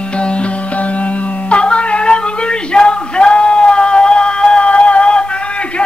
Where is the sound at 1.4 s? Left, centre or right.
Left.